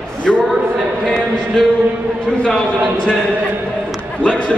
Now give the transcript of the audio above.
Yours and Pam's new 2010 Lexus.